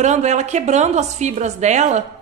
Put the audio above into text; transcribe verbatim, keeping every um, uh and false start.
Ela, quebrando as fibras dela.